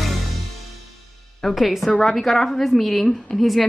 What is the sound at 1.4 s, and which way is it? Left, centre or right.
A woman's voice, centre.